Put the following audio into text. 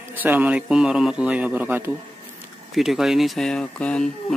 Assalamualaikum warahmatullahi wabarakatuh. Video kali ini saya akan